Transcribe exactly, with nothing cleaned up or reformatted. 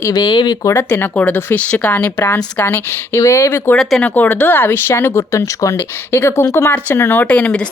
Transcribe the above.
ఇవేవి కూడా తినకూడదు. ఫిష్ కానీ ప్రాన్స్ కానీ ఇవేవి కూడా తినకూడదు. ఆ విషయాన్ని గుర్తుంచుకోండి. ఇక కుంకుమార్చన నూట ఎనిమిది.